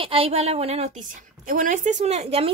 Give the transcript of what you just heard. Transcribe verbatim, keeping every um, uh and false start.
Ahí va la buena noticia. Bueno, esta es una, ya me